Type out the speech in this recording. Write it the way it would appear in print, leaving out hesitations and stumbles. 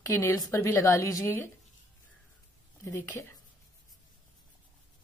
के नेल्स पर भी लगा लीजिए। ये देखिए।